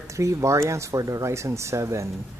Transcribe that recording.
Three variants for the Ryzen 7.